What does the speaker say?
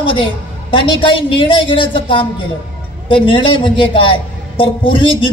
मध्ये त्यांनी काही निर्णय घेण्याचं काम केलं. ते निर्णय म्हणजे काय, तर पूर्वी.